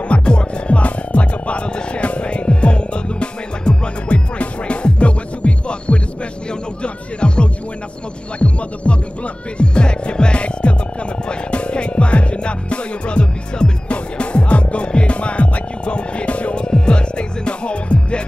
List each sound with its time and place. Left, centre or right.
0.1 s music: left
8.8 s music: left
16.6 s music: left